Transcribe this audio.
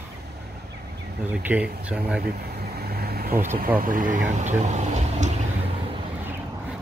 There's a gate, so it might be postal property again too.